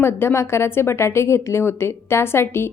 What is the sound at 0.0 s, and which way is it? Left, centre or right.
A woman's voice, left.